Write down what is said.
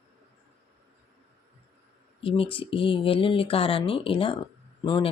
ఈ వెల్లుల్లి కారాన్ని ఇలా నూనె.